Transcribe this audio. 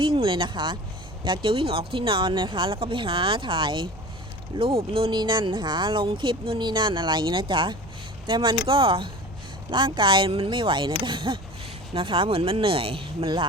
วิ่งเลยนะคะ อยากจะวิ่งออกที่นอนนะคะ แล้วก็ไปหาถ่าย รูปนู่นนี่นั่น หาลงคลิปนู่นนี่นั่นอะไรอย่างนี้นะจ๊ะแต่มันก็ ร่างกายมันไม่ไหวนะจ๊ะ นะคะ เหมือนมันเหนื่อยมันล้า